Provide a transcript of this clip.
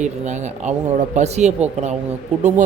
இருந்தாங்க. அவங்களோட பசியை போக்கணும், அவங்க குடும்பம்.